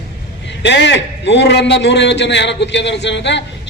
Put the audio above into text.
100ರಿಂದ 150 ಜನ ಯಾರೋ ಗುತ್ತಿಗೆದಾರ ಸರ್ ಅಂತ.